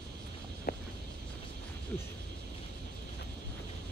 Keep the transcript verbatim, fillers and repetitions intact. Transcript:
よし。